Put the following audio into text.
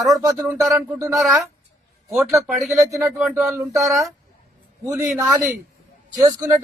కరోడ్పతులు ఉంటారనుకుంటున్నారా? కోట్లకు పడిగలెత్తినటువంటి వాళ్ళు ఉంటారా? కూలీ నాలి చేసుకునే.